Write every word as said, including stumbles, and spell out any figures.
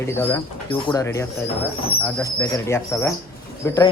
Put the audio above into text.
ಇದ್ದಾವೆ. ಇವು ಕೂಡ ರೆಡಿ ಆಗ್ತಾ ಇದ್ದಾವೆ. ಆದಷ್ಟು ಬೇಗ ರೆಡಿ ಆಗ್ತವೆ. ಬಿಟ್ಟರೆ.